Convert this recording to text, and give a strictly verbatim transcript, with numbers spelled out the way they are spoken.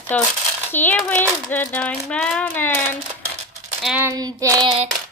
So here is the dark brown and and the.